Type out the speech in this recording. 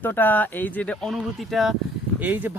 এই যে অনুভূতিটা, এই যে।